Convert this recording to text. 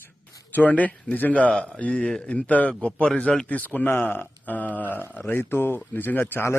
చూడండి, నిజంగా ఈ ఇంత గొప్ప రిజల్ట్ తీసుకున్న రైతు నిజంగా చాలా.